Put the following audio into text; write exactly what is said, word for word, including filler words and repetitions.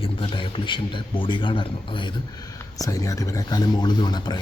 ഡയോക്ലീഷ്യന്റെ body ഗാർഡായിരുന്നു. അതായത് സൈന്യാധിപനേക്കാളും മുകളിൽ വേണം പറയാം.